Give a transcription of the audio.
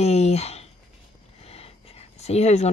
See who's going